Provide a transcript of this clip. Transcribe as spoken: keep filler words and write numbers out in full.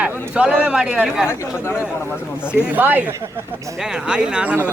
சொல்லவே மாட்டேங்கிறாருங்க. பாய். ஏங்க, ஆயில் நான் தானே.